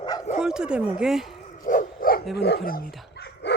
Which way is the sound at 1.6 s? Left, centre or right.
Left.